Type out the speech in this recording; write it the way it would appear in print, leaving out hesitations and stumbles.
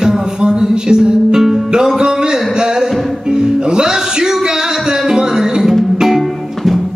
Kind of funny, she said, don't come in, Daddy, unless you got that money.